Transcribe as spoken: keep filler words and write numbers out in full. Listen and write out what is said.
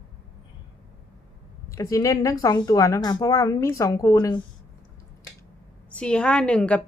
ก็สิเน้นทั้งสองตัวเนาะค่ะเพราะว่ามันมีสองคู่หนึ่ง สี่ห้าหนึ่งกับ